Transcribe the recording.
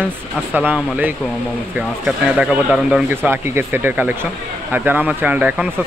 আসসালামু আলাইকুম, মোহাম্মদ সিয়াম। আজকে আপনাকে দেখাবো দারুণ দারুণ কিছু আকিকের সেটের কালেকশন। আর যারা আমার চ্যানেলটা এখনও